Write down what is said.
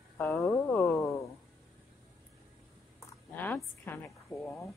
Oh, that's kind of cool.